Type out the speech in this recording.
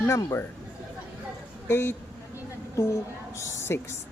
Number 826.